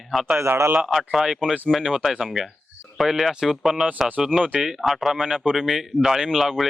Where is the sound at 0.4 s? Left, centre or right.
Right.